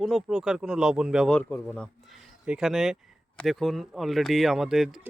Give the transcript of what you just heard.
কোনো প্রকার কোনো লবণ ব্যবহার করব না। এখানে দেখুন অলরেডি আমাদের।